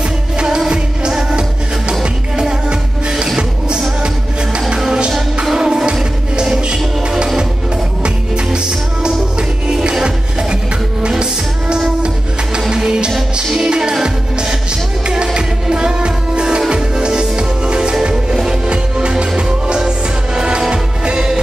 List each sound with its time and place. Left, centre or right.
3.3 s music: right
6.5 s music: right
10.0 s music: right
12.6 s music: right
15.3 s music: right
18.1 s music: centre
19.0 s music: right